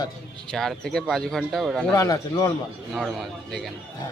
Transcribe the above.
4 থেকে 5 ঘন্টা ওড়ান। উড়ান আছে নর্মাল। নর্মাল, দেখে না। হ্যাঁ।